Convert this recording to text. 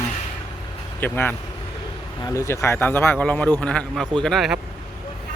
เก็บงาน หรือจะขายตามสภาพก็ลองมาดูนะฮะมาคุยกันได้ครับ